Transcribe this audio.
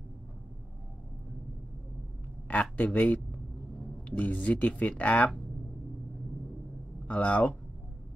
Activate the ZTFit app. Allow.